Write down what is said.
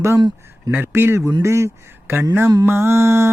நட்பில் உண்டு கண்ணம்மா.